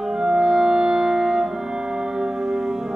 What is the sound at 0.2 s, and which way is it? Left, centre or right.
Music, centre.